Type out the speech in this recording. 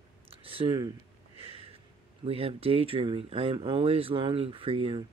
Soon. We have daydreaming. I am always longing for you.